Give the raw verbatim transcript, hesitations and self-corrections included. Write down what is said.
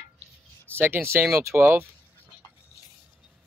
Second Samuel twelve.